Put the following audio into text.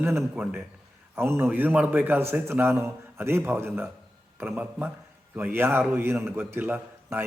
ನಂಬಿಕೊಂಡೆ. ಅವನು ಇದು ಮಾಡಬೇಕಾದ ಸಹಿತ ನಾನು ಅದೇ ಭಾವದಿಂದ, ಪರಮಾತ್ಮ ಇವ ಯಾರು ಏನನ್ನು ಗೊತ್ತಿಲ್ಲ, ನಾ.